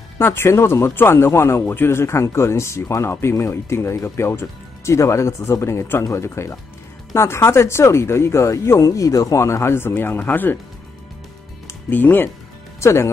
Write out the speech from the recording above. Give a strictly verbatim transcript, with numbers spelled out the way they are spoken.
那拳头怎么转的话呢？我觉得是看个人喜欢啊，并没有一定的一个标准。记得把这个紫色部件给转出来就可以了。那它在这里的一个用意的话呢，它是怎么样呢？它是里面这两个。